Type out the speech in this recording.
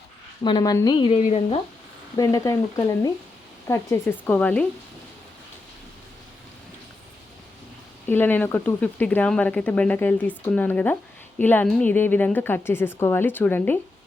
మనం అన్నీ ఇదే విధంగా బెండకాయ ముక్కలన్నీ కట్ చేసేసుకోవాలి. ఇలా నేను ఒక 250 గ్రామ్ వరకు అయితే బెండకాయలు తీసుకున్నాను కదా. ఇలా అన్నీ ఇదే విధంగా కట్ చేసేసుకోవాలి. చూడండి.